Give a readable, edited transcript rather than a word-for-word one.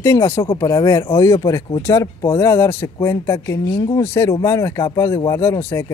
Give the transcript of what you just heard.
Tengas ojo para ver, oído para escuchar, podrá darse cuenta que ningún ser humano es capaz de guardar un secreto.